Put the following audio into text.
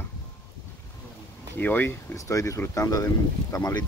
Y hoy estoy disfrutando de un tamalito.